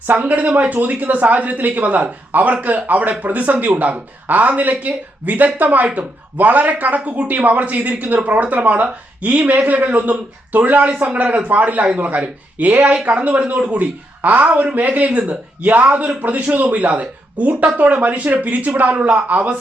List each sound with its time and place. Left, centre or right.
0.1 s speech: right